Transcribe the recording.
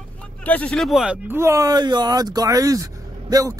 कैसे स्लिप हुआ है यार गाइस, देखो।